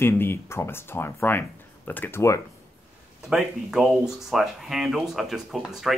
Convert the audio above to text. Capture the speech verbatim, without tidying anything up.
the promised time frame. Let's get to work. To make the goals slash handles, I've just put the straight